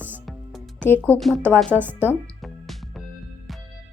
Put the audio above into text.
ते खूप महत्त्वाचं असतं.